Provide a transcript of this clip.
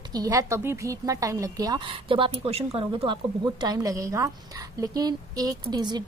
की है तभी भी इतना टाइम लग गया। जब आप ये क्वेश्चन करोगे तो आपको बहुत टाइम लगेगा, लेकिन एक डिजिट।